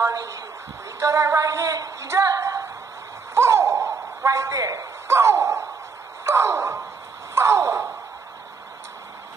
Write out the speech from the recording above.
I need you. When you throw that right hand, you duck. Boom! Right there. Boom! Boom! Boom!